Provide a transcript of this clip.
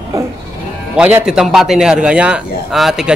Pokoknya di tempat ini harganya 3